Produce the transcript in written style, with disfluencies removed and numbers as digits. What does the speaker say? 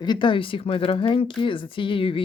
Вітаю всіх, мої дорогенькі. За цією